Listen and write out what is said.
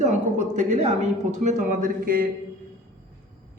অঙ্ক করতে গেলে আমি প্রথমে তোমাদেরকে